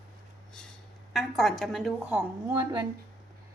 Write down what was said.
อ่ะก่อนจะมาดูของงวดวัน